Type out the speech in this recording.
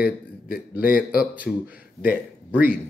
That led up to that breeding.